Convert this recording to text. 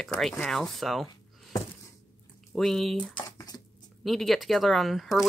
Right now, so we need to get together on her.